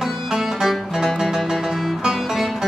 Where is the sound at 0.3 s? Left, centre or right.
Centre.